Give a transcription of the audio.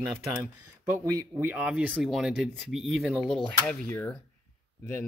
Enough time, but we obviously wanted it to be even a little heavier than